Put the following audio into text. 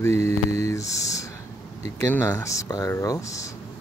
These Echidna spirals.